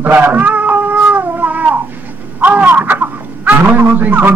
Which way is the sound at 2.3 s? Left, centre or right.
Right.